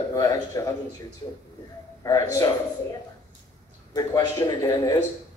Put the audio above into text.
No, actually, Hudgens here too. All right, so the question again is,